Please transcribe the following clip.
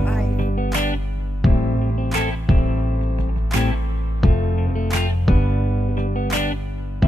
Bye.